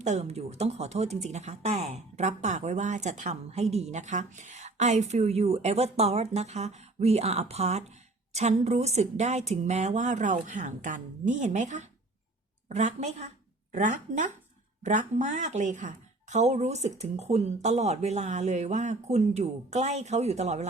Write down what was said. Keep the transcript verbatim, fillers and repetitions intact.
เติมอยู่ต้องขอโทษจริง ๆนะคะ แต่รับปากไว้ว่าจะทำให้ดีนะคะ I feel you even though นะคะ we are apart ฉันรู้สึกได้ถึงแม้ว่าเราห่างกัน นี่เห็นไหมคะ รักไหมคะ รักนะ รักมากเลยค่ะ เขารู้สึกถึงคุณตลอดเวลาเลยว่าคุณอยู่ใกล้เขาอยู่ตลอดเวลา